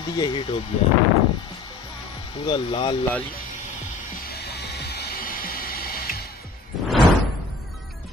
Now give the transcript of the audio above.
ये हीट हो गया है पूरा लाल लाल।